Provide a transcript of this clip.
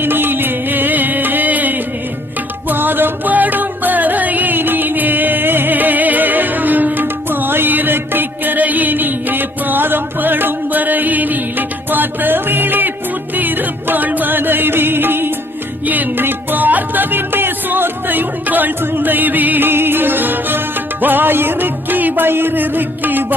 வாதம் படும் வரையினிலே பாயிரக்கி கரையினிலே பாதம் படும் வரையினிலே பார்த்த விழி பூத்திருப்பாள் மனைவி, என்னை பார்த்த பின்பே சோத்தை உண்பாள் துணைவி. வாயிருக்கி வயிறிருக்கி.